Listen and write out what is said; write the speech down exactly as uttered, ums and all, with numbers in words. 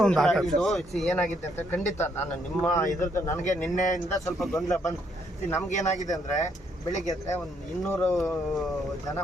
ಇದು see, ಏನಾಗಿದೆ ಅಂತ ಖಂಡಿತ ನಾನು ನಿಮ್ಮ ಇದ್ರದ್ದು ನನಗೆ ನಿನ್ನೆಯಿಂದ ಸ್ವಲ್ಪ ಗೊಂದಲ ಬಂತು. ಸಿ, ನಮ್ಗೆ ಏನಾಗಿದೆ ಅಂದರೆ ಬೆಳಿಗ್ಗೆ ಎದ್ರೆ ಒಂದು ಇನ್ನೂರು ಜನ.